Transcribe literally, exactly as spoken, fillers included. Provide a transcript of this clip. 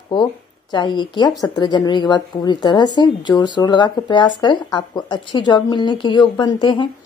आपको चाहिए कि आप सत्रह जनवरी के बाद पूरी तरह से जोर शोर लगा के प्रयास करें, आपको अच्छी जॉब मिलने के योग बनते हैं।